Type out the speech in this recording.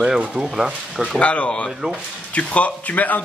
Met autour là. Alors, On met de l'eau. Tu mets un